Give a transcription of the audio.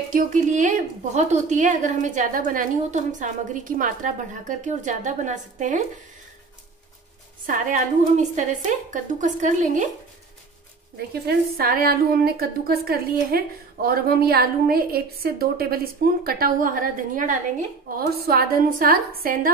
व्यक्तियों के लिए बहुत होती है। अगर हमें ज़्यादा बनानी हो तो हम सामग्री की मात्रा बढ़ा करके और ज़्यादा बना सकते हैं। सारे आलू हम इस तरह से कद्दूकस कर लेंगे। देखिए फ्रेंड्स, सारे आलू हमने कद्दूकस कर लिए हैं और अब हम ये आलू में 1 से 2 टेबल स्पून कटा हुआ हरा धनिया डालेंगे और स्वाद अनुसार सेंधा।